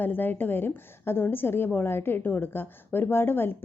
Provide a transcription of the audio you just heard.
വലുതായിട്ട് വരും. അതുകൊണ്ട് ചെറിയ ബോളായിട്ട് ഇട്ട് കൊടുക്കുക. ഒരുപാട് വലിപ്പം.